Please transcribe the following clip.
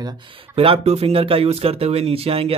फिर आप two finger का यूज़ करते हुए नीचे आएंगे।